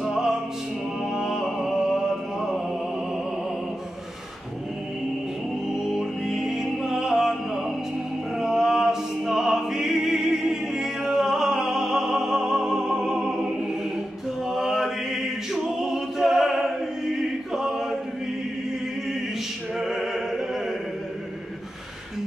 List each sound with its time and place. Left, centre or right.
0.0 s music: centre
5.9 s music: centre
8.4 s opera: centre
14.5 s music: centre
19.8 s opera: centre